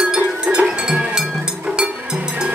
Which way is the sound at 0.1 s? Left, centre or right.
Centre.